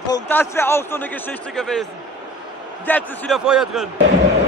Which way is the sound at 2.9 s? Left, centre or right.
Centre.